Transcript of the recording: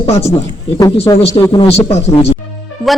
5ला, 29 August 1905 रोजी.